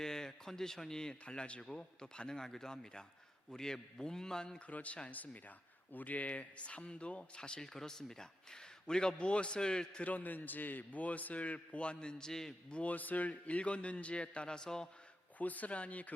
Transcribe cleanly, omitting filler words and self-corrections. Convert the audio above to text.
컨디션이 달라지고 또 반응하기도 합니다. 우리의 몸만 그렇지 않습니다. 우리의 삶도 사실 그렇습니다. 우리가 무엇을 들었는지, 무엇을 보았는지, 무엇을 읽었는지에 따라서 고스란히 그